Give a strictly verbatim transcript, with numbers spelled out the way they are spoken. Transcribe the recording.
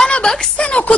Bana bak, sen oku.